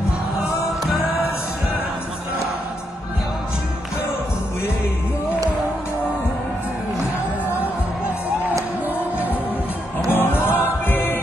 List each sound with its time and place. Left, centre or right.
10.1 s music: left